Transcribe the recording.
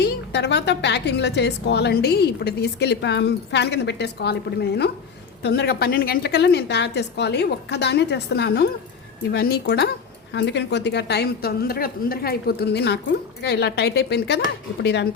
తర్వాత ప్యాకింగ్లో చేసుకోవాలండి. ఇప్పుడు తీసుకెళ్ళి ఫ్యాన్ కింద పెట్టేసుకోవాలి. ఇప్పుడు నేను తొందరగా 12 గంటలకల్లా నేను తయారు చేసుకోవాలి. ఒక్కదానే చేస్తున్నాను ఇవన్నీ కూడా, అందుకని కొద్దిగా టైం తొందరగా తొందరగా అయిపోతుంది నాకు. ఇలా టైట్ అయిపోయింది కదా, ఇప్పుడు ఇదంతా.